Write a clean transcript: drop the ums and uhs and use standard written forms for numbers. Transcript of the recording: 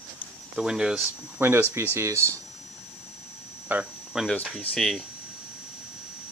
The Windows PCs, or Windows PC.